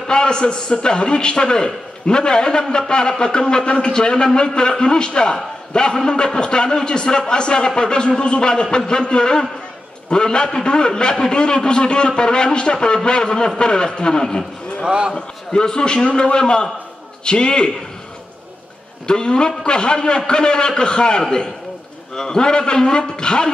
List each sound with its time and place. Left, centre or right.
0.0 s a man's voice: left
14.8 s speech: right
15.1 s a man's voice: left
19.0 s a man's voice: left